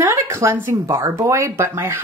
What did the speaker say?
Not a cleansing bar boy, but my